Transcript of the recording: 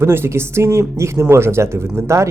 Вони ось такі сині, їх не можна взяти в інвентар.